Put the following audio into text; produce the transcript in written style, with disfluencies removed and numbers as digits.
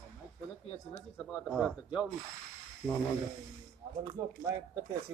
Mike. No, no, no.